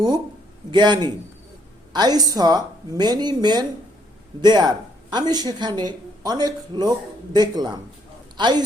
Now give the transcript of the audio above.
খুব জ্ঞানী। I saw many men there. আমি সেখানে অনেক লোক দেখলাম। আই.